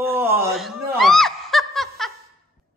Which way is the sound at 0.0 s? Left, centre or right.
Centre.